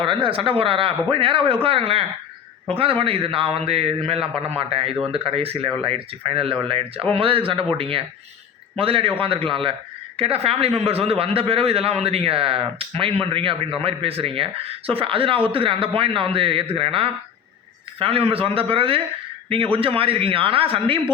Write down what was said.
அவர் வந்து சண்டை போடுறாரா, இப்போ போய் நேராக போய் உட்காருங்களேன். உட்காந்து பண்ண, இது நான் வந்து இதுமாரி நான் பண்ண மாட்டேன், இது வந்து கடைசி லெவல் ஆயிடுச்சு, ஃபைனல் லெவல் ஆயிடுச்சு. அப்போ முதல்ல எதுக்கு சண்டை போட்டீங்க? முதல்ல அடி உட்காந்துருக்கலாம்ல. கேட்டால் ஃபேமிலி மெம்பர்ஸ் வந்து வந்த பிறகு இதெல்லாம் வந்து நீங்கள் மைண்ட் பண்ணுறீங்க அப்படின்ற மாதிரி பேசுகிறீங்க. ஸோ அது நான் ஒத்துக்கிறேன், அந்த பாயிண்ட் நான் வந்து ஏற்றுக்கிறேன். ஏன்னா ஃபேமிலி மெம்பர்ஸ் வந்த பிறகு நீங்கள் கொஞ்சம் மாறி இருக்கீங்க. ஆனால் சண்டையும்.